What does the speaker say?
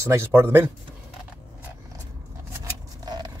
The nicest part of the meal.